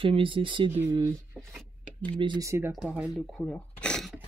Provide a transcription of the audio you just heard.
Fais mes essais d'aquarelle de couleurs.